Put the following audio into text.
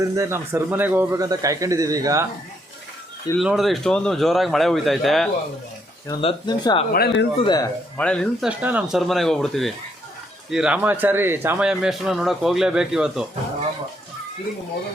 ನಮ್ಮ ಸರ್ಮನೆಗೆ ಹೋಗ್ಬೇಕಂತ ಕಾಯ್ಕೊಂಡಿದ್ದೀವಿ. ಈಗ ಇಲ್ಲಿ ನೋಡಿದ್ರೆ ಇಷ್ಟೊಂದು ಜೋರಾಗಿ ಮಳೆ ಹೋಯ್ತೈತೆ. ಇನ್ನೊಂದು 10 ನಿಮಿಷ ಮಳೆ ನಿಲ್ತದೆ. ಮಳೆ ನಿಂತ ತಕ್ಷಣ ನಮ್ಮ ಸರ್ಮನೆಗೆ ಹೋಗ್ಬಿಡ್ತೀವಿ. ಈ ರಾಮಾಚಾರಿ ಚಾಮಯ್ಯ ಮೇಷ್ಟ್ರನ್ನ ನೋಡೋಕೆ ಹೋಗ್ಲೇಬೇಕು ಇವತ್ತು.